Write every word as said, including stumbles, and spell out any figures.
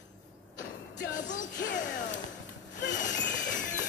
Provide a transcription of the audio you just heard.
Double kill.